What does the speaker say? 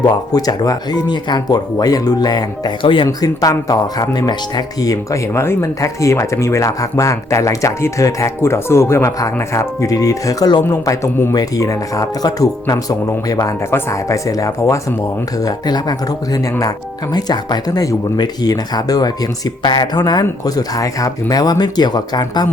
บอกผู้จัดว่าเฮ้ยมีอาการปวดหัวอย่างรุนแรง แต่ก็ยังขึ้นปล้ำต่อครับในแมตช์ tag team ก็เห็นว่าเฮ้ยมัน tag team อาจจะมีเวลาพักบ้าง แต่หลังจากที่เธอ tag คู่ต่อสู้เพื่อมาพักนะครับอยู่ดีๆเธอก็ล้มลงไปตรงมุมเวทีนั่นนะครับแล้วก็ถูกนำส่งโรงพยาบาลแต่ก็สายไปเสียแล้วเพราะว่าสมองเธอได้รับการกระทบกระเทือนอย่างหนักทำให้จากไปตั้งแต่อยู่บนเวทีนะครับด้วยวัยเพียง 18 เท่านั้นคนสุดท้ายครับถึงแม้ว่าไม่เกี่ยวกับการปล้ำ